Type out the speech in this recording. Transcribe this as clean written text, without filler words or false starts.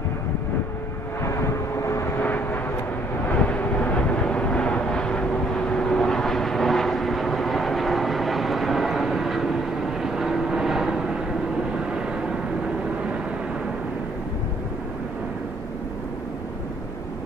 (no speech)